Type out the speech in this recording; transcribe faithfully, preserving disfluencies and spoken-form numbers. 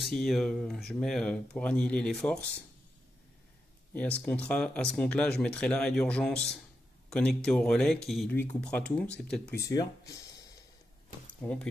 Aussi, euh, je mets euh, pour annihiler les forces. Et à ce compte-là, à ce compte-là, je mettrai l'arrêt d'urgence connecté au relais qui lui coupera tout, c'est peut-être plus sûr. Bon, puis